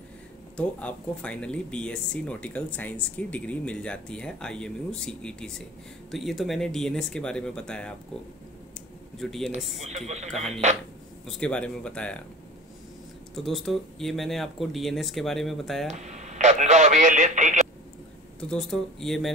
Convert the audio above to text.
तो आपको finally BSc nautical science की डिग्री मिल जाती है IMU CET से। तो ये तो मैंने DNS के बारे में बताया आपको, जो DNS की कहानी है उसके बारे में बताया। तो दोस्तों ये मैंने आपको DNS के बारे में बताया। कैप्टन साहब अभी ये लिस्ट ठीक है। तो दोस्तों ये मैंने